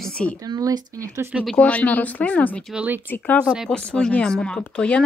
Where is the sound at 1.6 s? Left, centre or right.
Left.